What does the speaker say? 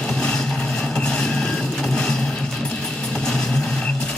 (no speech)